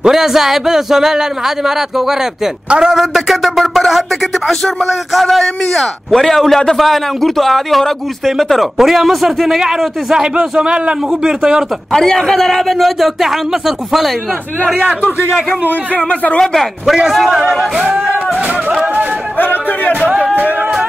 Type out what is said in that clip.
Waryaa saaxiibada Somaliland maxaad Imaaraadka uga reebteen? Araada dekadda Berbera hadda kadib canshuur ma laga qaadaayo miya? Wari awlaada faahan aan gurto aadii hora guurstay ma taro. Waryaa Masartii naga carootay saaxiibada Somaliland maku biirtay horta? Aryaa qadaraaba noo joogtay xaan Masar ku falayna. Waryaa Turkigaa ka muhiimsana Masar uma baahan.